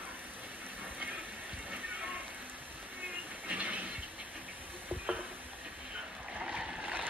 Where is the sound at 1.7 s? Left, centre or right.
Right.